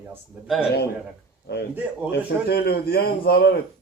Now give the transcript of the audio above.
Aslında bir şey koyarak. Evet. Bir de orada şöyle EFT ile ödeyen zarar.